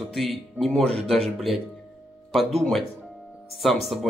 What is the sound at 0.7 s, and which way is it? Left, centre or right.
Speech, centre.